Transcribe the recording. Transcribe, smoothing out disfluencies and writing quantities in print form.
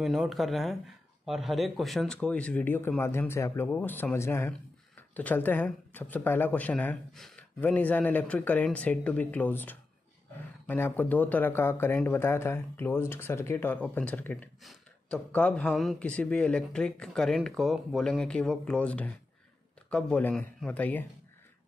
में नोट कर रहे हैं और हर एक क्वेश्चंस को इस वीडियो के माध्यम से आप लोगों को समझना है। तो चलते हैं। सबसे पहला क्वेश्चन है, when is an electric current said to be closed. मैंने आपको दो तरह का करंट बताया था, क्लोज्ड सर्किट और ओपन सर्किट। तो कब हम किसी भी इलेक्ट्रिक करंट को बोलेंगे कि वो क्लोज्ड है, तो कब बोलेंगे बताइए?